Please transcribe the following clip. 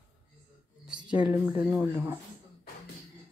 Стелим линолеум.